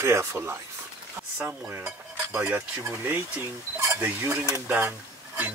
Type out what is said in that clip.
Prepare for life. Somewhere by accumulating the urine and dung in.